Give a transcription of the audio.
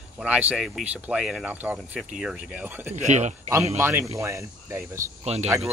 When I say we used to play in it, I'm talking 50 years ago. Yeah. My name is Glenn Davis. Glenn Davis. I grew